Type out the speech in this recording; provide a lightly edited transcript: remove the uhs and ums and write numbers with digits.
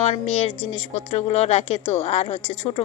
আমার মেয়ের জিনিসপত্রগুলো রাখে তো, আর হচ্ছে ছোট।